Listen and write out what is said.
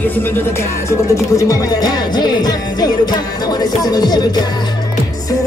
스며들어가 조금 더 깊어진 몸을 따라 지금 내게로 가 너만의 세상을 뒤집을까.